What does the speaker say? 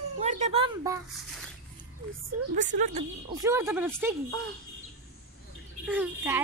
وردة بامبا. بص الوردة، وفي وردة بنفسجي. تعالي.